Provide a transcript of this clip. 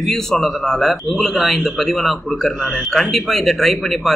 Review சொன்னதுனால உங்களுக்கு நான் இந்த பதிவை நான் கொடுக்கறேன். நான் கண்டிப்பா இதை ட்ரை பண்ணி பாருங்க.